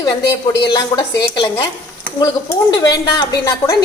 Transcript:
வெந்தய பொடியெல்லாம் கூட சேர்க்கலைங்க. உங்களுக்கு பூண்டு வேண்டாம் அப்படின்னா கூட.